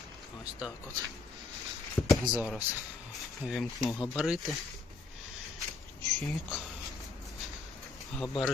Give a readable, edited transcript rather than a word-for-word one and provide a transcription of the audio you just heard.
Ось так от. Зараз вімкну габарити. Чик. Габарити.